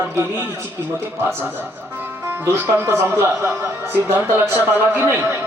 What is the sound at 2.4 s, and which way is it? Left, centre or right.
A man's voice, right.